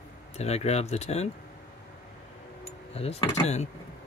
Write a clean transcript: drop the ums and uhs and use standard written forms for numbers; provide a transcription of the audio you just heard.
Did I grab the tin? That is the tin.